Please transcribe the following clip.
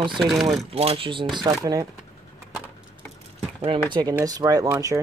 Stadium with launchers and stuff in it. We're going to be taking this right launcher.